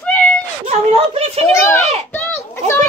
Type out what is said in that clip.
No, we'll open it in a minute. No, it's